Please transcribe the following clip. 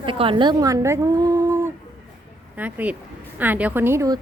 แต่ก่อนเริ่มงอนด้วย นะกริดเดี๋ยวคนนี้ดู